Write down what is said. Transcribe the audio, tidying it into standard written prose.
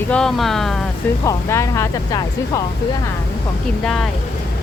ก็มาซื้อของได้นะคะ จับจ่ายซื้อของซื้ออาหารของกินได้